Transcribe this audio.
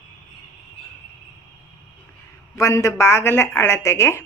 ಒಂದು ಬಾಗಲ ಅಳತೆಗೆ.